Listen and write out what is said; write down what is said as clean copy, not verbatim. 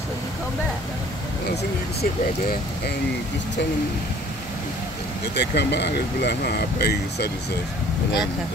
Till you come back. You know what I'm saying? You can sit right there and just tell them if they come by, they'll be like, huh, I pay you such and such. And Okay.